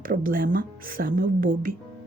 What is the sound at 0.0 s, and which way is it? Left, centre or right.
Speech, right.